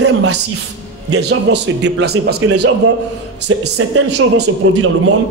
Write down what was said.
Très massif. Des gens vont se déplacer parce que les gens vont, certaines choses vont se produire dans le monde.